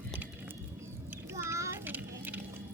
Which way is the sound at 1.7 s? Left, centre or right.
Right.